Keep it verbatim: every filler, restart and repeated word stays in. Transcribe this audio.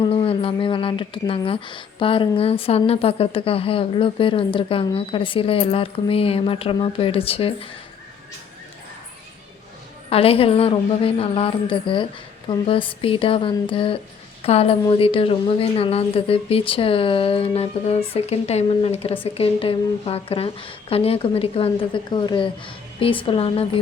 எல்லாமே விளாண்டுட்டு இருந்தாங்க. பாருங்கள், சன்னை பார்க்குறதுக்காக எவ்வளோ பேர் வந்திருக்காங்க. கடைசியில் எல்லாருக்குமே ஏமாற்றமாக போயிடுச்சு. அலைகள்லாம் ரொம்பவே நல்லா இருந்தது. ரொம்ப ஸ்பீடாக வந்து காலை மோதிட்டு ரொம்பவே நல்லா இருந்தது. பீச்சை நான் இப்போ தான் செகண்ட் டைமுன்னு நினைக்கிறேன், செகண்ட் டைம் பார்க்குறேன். கன்னியாகுமரிக்கு வந்ததுக்கு ஒரு பீஸ்ஃபுல்லான வியூ.